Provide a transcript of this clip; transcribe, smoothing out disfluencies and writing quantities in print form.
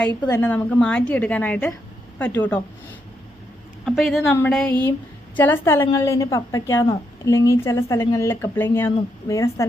Type തന്നെ നമുക്ക് മാറ്റിയെടുക്കാനായിട്ട് പറ്റും കേട്ടോ. അപ്പോൾ ഇത് നമ്മുടെ ഈ ചില സ്ഥലങ്ങളിൽ ഇതിന് പപ്പയ്ക്കാന്നോ അല്ലെങ്കിൽ ചില സ്ഥലങ്ങളിൽ കപ്ലങ്ങാന്നും വേറെ.